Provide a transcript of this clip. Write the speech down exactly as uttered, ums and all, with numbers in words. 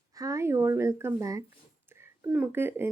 Hi all, welcome back. അപ്പം നമുക്ക്.